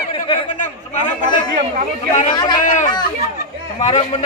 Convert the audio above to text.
Menang, Semarang menang. Diam, kamu diam. Semarang menang. Semarang menang.